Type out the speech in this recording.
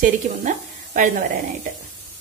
ശരിക്കും ഒന്ന് വഴന്നു വരാനായിട്ട്.